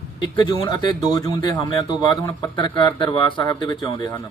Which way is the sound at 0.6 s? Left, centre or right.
Centre.